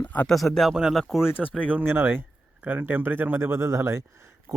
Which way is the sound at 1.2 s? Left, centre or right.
Left.